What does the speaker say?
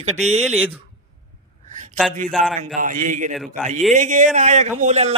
చీకటే లేదు. తద్విధానంగా ఏగెనెరుక ఏగే నాయకమూలెల్లా.